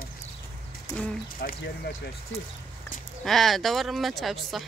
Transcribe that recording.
هاد هي المتحف شتي؟ هذا هو المتحف بصح.